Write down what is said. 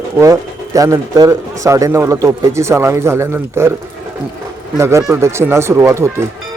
व त्यानंतर 9:30ला तोफेची सलामी झाल्यानंतर नगर प्रदक्षिणा सुरुवात होते.